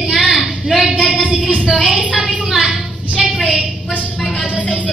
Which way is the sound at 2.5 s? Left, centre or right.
Centre.